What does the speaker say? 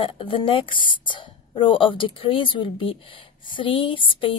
The next row of decrease will be 3 spaces.